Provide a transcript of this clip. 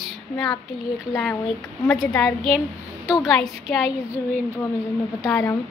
मैं आपके लिए एक लाया हूँ एक मज़ेदार गेम। तो गाइस क्या ये ज़रूरी इन्फॉर्मेशन मैं बता रहा हूँ।